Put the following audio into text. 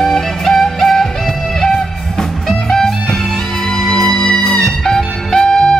(no speech)